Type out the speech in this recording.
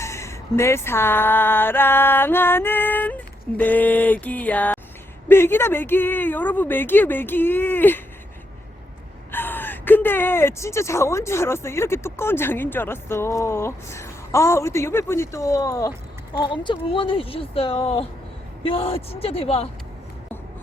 내 사랑하는 메기야. 메기다, 메기. 여러분, 메기에 메기. 근데 진짜 장어인 줄 알았어. 이렇게 두꺼운 장인 줄 알았어. 아, 우리 또 옆에 분이 또 엄청 응원을 해주셨어요. 야, 진짜 대박.